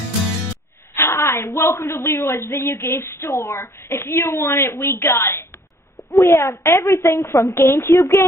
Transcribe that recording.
Hi, welcome to Leroy's Video Game Store. If you want it, we got it. We have everything from GameCube games.